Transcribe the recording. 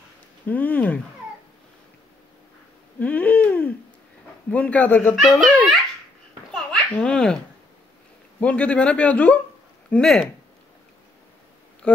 হুম হুম বোনকে আদর করতে হবে। হুম, বোনকে দিবে না পেঁয়াজু? নে।